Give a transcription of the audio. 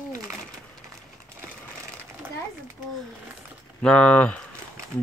You guys are bullies. Nah.